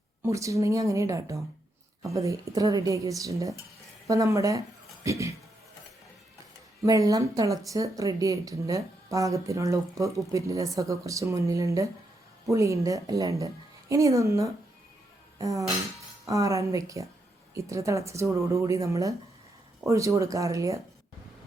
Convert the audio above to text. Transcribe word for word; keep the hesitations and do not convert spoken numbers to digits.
മുറിച്ചിട്ടുണ്ടെങ്കിൽ അങ്ങനെ ഇടാം കേട്ടോ. അപ്പോൾ ദേ ഇത്ര റെഡിയാക്കി വെച്ചിട്ടുണ്ട്. അപ്പോൾ നമ്മുടെ വെള്ളം തിളച്ച് റെഡി ആയിട്ടുണ്ട്. പാകത്തിനുള്ള ഉപ്പ്, ഉപ്പിന്റെ രസമൊക്കെ കുറച്ച് മുന്നിലുണ്ട്, പുളിയുണ്ട്, എല്ലാം ഉണ്ട്. ഇനി ഇതൊന്ന് ആറാൻ വെക്കുക. ഇത്ര തിളച്ച ചൂടോടുകൂടി നമ്മൾ ഒഴിച്ചു കൊടുക്കാറില്ല.